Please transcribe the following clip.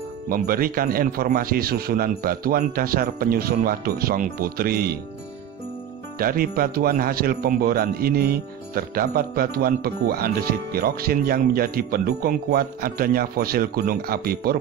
Memberikan informasi susunan batuan dasar penyusun Waduk Song Putri. Dari batuan hasil pemboran ini, terdapat batuan beku andesit piroksin yang menjadi pendukung kuat adanya fosil gunung api.